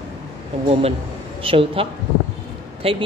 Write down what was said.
Trong vô minh. Sự thật. Thấy.